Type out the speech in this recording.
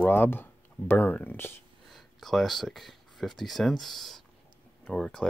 Rob Burns Classic, 50 cents, or a